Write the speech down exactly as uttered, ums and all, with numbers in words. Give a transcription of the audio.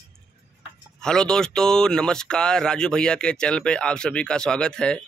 Hello दोस्तों, नमस्कार। राजू भैया के चैनल पे आप सभी का स्वागत है।